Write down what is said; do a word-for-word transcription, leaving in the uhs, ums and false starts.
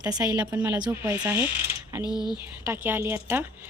आता साईला पण मला झोपवायचं आहे आणि टाकी आली आता.